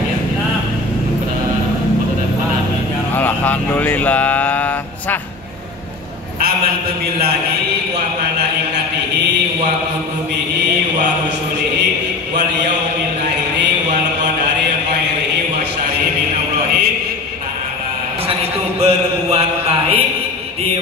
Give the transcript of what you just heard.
Alhamdulillah sah. Amantu billahi wa malaikatihi wa kutubihi wa rusulihi wal yaumil akhiri wal qadari khairihi wa syarrihi minallahi ta'ala. Itu berbuat baik di.